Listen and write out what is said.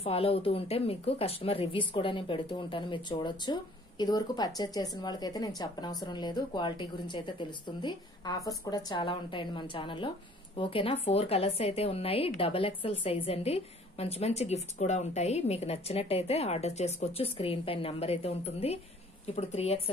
Follow అవుతూ ఉంటే మీకు కస్టమర్ రివ్యూస్ కూడా నేను పెడుతూ ఉంటాను, మీరు చూడొచ్చు. ఇదివరకు పర్చేజ్ చేసిన వాళ్ళకైతే నేను చెప్పనవసరం లేదు, క్వాలిటీ గురించి అయితే తెలుస్తుంది. ఆఫర్స్ కూడా చాలా ఉంటాయండి మన ఛానల్లో. ఓకేనా? 4 కలర్స్ అయితే ఉన్నాయి. XXL size అండి. మంచి మంచి గిఫ్ట్స్ కూడా ఉంటాయి. మీకు నచ్చినట్టయితే ఆర్డర్ చేసుకోవచ్చు. స్క్రీన్ పైన నెంబర్ అయితే ఉంటుంది. ఇప్పుడు 3XL.